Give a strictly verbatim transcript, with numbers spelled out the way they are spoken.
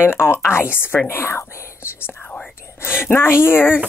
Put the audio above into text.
On ice for now, bitch. It's not working. Not here.